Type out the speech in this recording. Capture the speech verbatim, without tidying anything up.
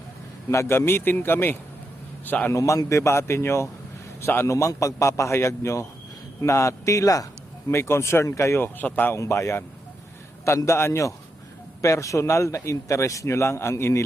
Na gamitin kami sa anumang debate nyo, sa anumang pagpapahayag nyo na tila may concern kayo sa taong bayan. Tandaan nyo, personal na interest nyo lang ang inil.